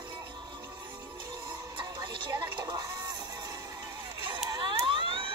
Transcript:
たまりきらなくても。